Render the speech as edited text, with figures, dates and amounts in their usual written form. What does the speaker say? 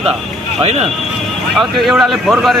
त होइन। अब त्यो एउटाले फोहोर गरे।